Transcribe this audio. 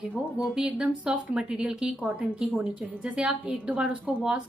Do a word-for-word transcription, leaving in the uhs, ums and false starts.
हो वो भी एकदम सॉफ्ट मटेरियल की, कॉटन की होनी चाहिए। जैसे आप एक दो बार उसको वॉश।